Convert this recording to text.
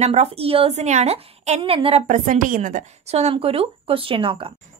Number of ഇയേഴ്സിനെയാണ് N എന്ന് represent ചെയ്യുന്നത്. So നമുക്കൊരു ക്വസ്റ്റ്യൻ നോക്കാം.